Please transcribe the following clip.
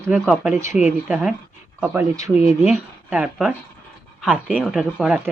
প্রথমে কপালে ছুঁয়ে দিতে হয়, কপালে ছুঁয়ে দিয়ে তারপর হাতে ওটাকে পরাতে।